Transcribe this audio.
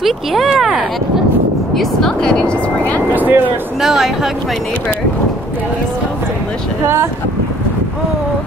Week, yeah. You smell good. You just ran? Steelers. No, I hugged my neighbor. He smells delicious. Oh.